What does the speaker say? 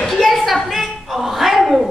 Qui elle s'appelait Raymonde.